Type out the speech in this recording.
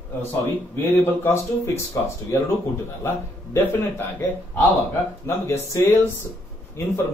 Sorry, variable cost, fixed cost ಎರಡೂ ಕೊಟ್ಟಿರಲ್ಲ. Definite ಆಗಿ ಆವಾಗ ನಮಗೆ ಸೇಲ್ಸ್ ಇನ್ಫಾರ್ಮೇಶನ್.